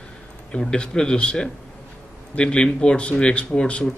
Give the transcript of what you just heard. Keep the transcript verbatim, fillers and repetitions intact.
ఇప్పుడు డిస్ప్లే చూస్తే దీంట్లో ఇంపోర్ట్స్, ఎక్స్పోర్ట్స్.